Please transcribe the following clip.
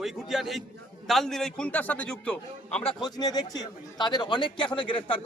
এই ঘুটিয়ার এই তালদির এই খুনটার সাথে যুক্ত, আমরা খোঁজ নিয়ে দেখছি তাদের অনেককে এখনো গ্রেফতার।